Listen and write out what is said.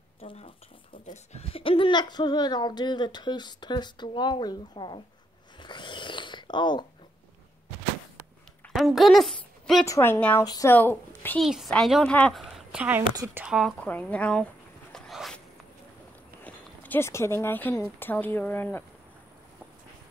Don't have time for this. In the next episode, I'll do the taste test lollipop. Oh. I'm gonna spit right now, so peace. I don't have time to talk right now. Just kidding, I can tell you're in.